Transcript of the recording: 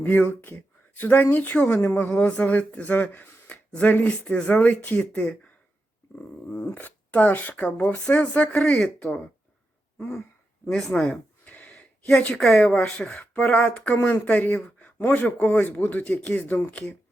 Білки. Сюди нічого не могло залізти, залетіти пташка, бо все закрито. Ну, не знаю. Я чекаю ваших порад, коментарів. Може, в когось будуть якісь думки.